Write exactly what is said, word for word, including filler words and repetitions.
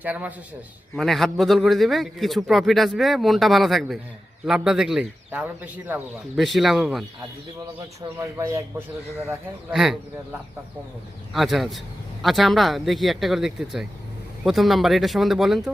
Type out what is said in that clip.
চার মাসে শেষ। মানে হাত বদল করে দিবে, কিছু প্রফিট আসবে, মনটা ভালো থাকবে। হ্যাঁ। লাভটা দেখলেই। তাহলে বেশি লাভবান। বেশি লাভবান। আর যদি মনে করেন ছয় মাস বা এক বছরের জন্য রাখেন, হ্যাঁ। লাভটা কম হবে। আচ্ছা আচ্ছা আচ্ছা আমরা দেখি একটা করে দেখতে চাই। প্রথম নাম্বার, এটা সম্বন্ধে বলেন তো।